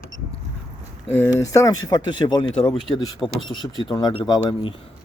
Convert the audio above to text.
Staram się faktycznie wolniej to robić. Kiedyś po prostu szybciej to nagrywałem i